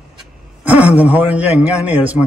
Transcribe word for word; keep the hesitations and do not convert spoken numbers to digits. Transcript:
Den har en gänga här nere som man